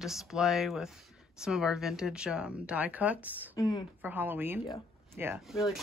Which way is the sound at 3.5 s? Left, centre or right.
Centre.